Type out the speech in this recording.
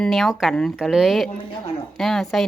แนวกันก็เลย บ่แม่นแนวกันหรอก เออ ใส่